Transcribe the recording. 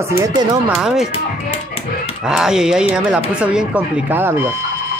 7, no mames. Ay, ay, ay, ya me la puso bien complicada, amigos.